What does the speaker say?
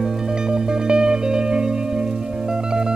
(no speech)